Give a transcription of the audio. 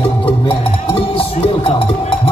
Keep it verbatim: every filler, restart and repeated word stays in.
Gentlemen, please welcome.